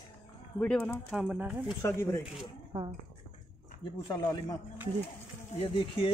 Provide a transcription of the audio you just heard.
Video बनाओ। हाँ बना रहे। पूसा की वैरायटी है। हाँ। ये पूसा लालिमा जी। ये देखिए।